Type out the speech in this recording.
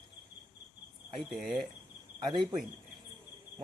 అయితే అదైపోయింది.